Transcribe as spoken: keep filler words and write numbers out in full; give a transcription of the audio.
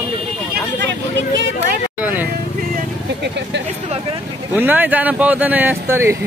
हुन्न है, जान पाउँदैन यसरी।